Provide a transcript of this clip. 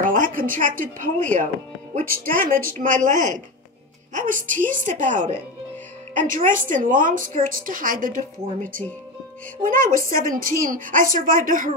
I contracted polio, which damaged my leg. I was teased about it and dressed in long skirts to hide the deformity. When I was 17, I survived a